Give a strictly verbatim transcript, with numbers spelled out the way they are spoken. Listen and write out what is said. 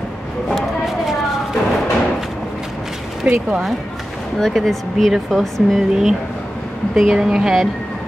Pretty cool, huh? Look at this beautiful smoothie, bigger than your head.